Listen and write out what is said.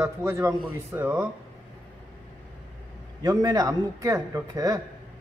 두 가지 방법이 있어요. 옆면에 안 묻게 이렇게.